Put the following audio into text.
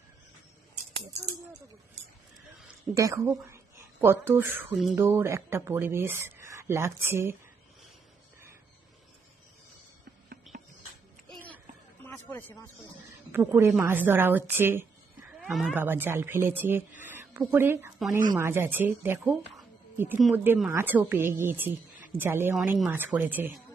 দেখো কত সুন্দর একটা পরিবেশ লাগছে। মাছ পড়েছে, মাছ পড়েছে। পুকুরে মাছ ধরা হচ্ছে, আমার বাবা জাল ফেলেছে, পুকুরে অনেক মাছ আছে। দেখো ইতিমধ্যে মাছও পেয়ে গিয়েছি, জালে অনেক মাছ পড়েছে।